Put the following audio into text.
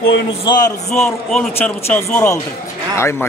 Koyunu zar zor 13'er buçuğa zor aldık. Ay.